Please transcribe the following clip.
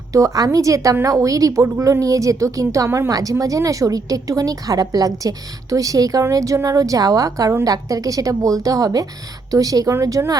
তো আমি যেতাম না, ওই রিপোর্টগুলো নিয়ে যেত, কিন্তু আমার মাঝে মাঝে না শরীরটা একটুখানি খারাপ লাগছে, তো সেই কারণের জন্য আরও যাওয়া, কারণ ডাক্তারকে সেটা বলতে হবে, তো সেই কারণের জন্য।